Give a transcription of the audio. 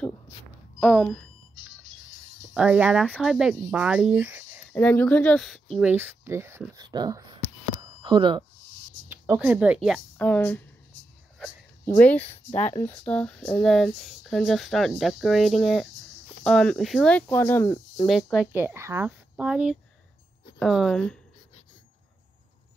Yeah, that's how I make bodies. And then you can just erase this and stuff. Hold up. Okay, but yeah, erase that and stuff, and then you can just start decorating it. If you like want to make like it half body,